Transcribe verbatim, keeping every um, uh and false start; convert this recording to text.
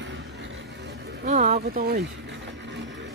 Ah, a água tá onde?